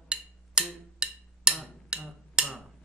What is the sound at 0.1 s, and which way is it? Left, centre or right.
Percussion, right.